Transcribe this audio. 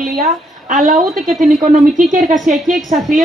Αλλά ούτε και την οικονομική και εργασιακή εξαθλίωση.